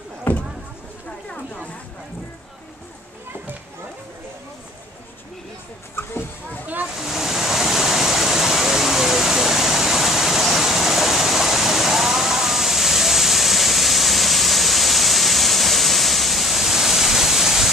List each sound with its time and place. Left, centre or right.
0.3 s vehicle: left
6.0 s a sound: left
7.0 s waterfall: centre